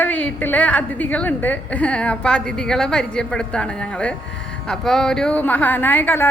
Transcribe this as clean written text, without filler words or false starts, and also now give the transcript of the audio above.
വീട്ടിൽ അതിഥികളുണ്ട്. അപ്പോൾ അതിഥികളെ പരിചയപ്പെടുത്താണ് ഞങ്ങൾ. അപ്പോൾ ഒരു മഹാനായ.